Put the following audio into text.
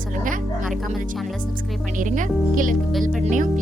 சொல்லுங்கள். மறக்காம இந்த சேனலை சப்ஸ்கிரைப் பண்ணிடுங்க. கீழே இருக்க பெல் பட்டனையும்.